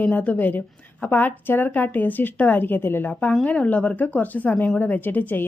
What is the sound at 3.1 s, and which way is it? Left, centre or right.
Speech, left.